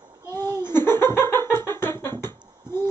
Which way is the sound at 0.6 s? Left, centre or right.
Left.